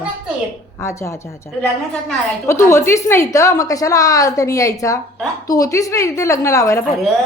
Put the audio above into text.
नाही येत. अच्छा. तू लग्नासाठी नाही आलाय तू. पण तू होतीच नाही इथं, मग कशाला त्यांनी यायचा? हा? तू होतीच नाही इथे लग्न लावायला पण. अरे.